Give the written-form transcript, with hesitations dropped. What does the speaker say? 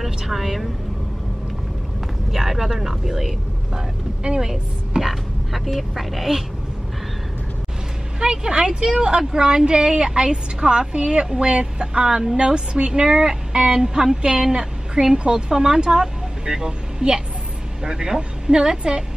Enough time. Yeah, I'd rather not be late, but anyways, yeah, happy Friday. Hi, can I do a grande iced coffee with no sweetener and pumpkin cream cold foam on top? The bagels? Yes. Anything else? No, that's it.